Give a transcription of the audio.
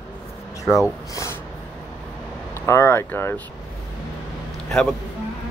So, all right, guys. Have a